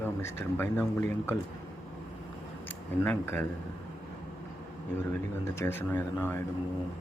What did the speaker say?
Mister பயந்தாங்குழி uncle, என்ன uncle இவர் வெளியே வந்து பேசணும், எதனா ஆகிடுமோ?